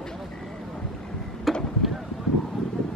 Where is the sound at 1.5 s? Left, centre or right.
Centre.